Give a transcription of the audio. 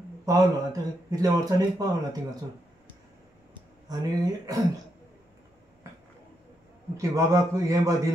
Paulo. आतां इतल्या वर्सांनी पावला थिंगासून. आनी ते बाबाक हें.